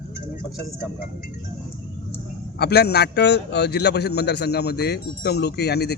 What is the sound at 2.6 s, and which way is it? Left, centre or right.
A man's voice, left.